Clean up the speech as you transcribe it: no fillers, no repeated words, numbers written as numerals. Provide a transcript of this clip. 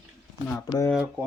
અને આપણે.